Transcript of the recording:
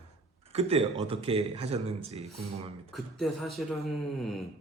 그때 어떻게 하셨는지 궁금합니다. 그때 사실은.